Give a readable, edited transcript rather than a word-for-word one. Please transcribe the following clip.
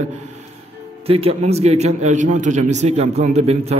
Tek yapmanız gereken Ercüment Hocam Instagram kanalında beni takip